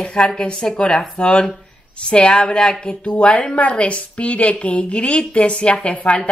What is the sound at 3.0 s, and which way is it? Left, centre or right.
A woman's voice, left.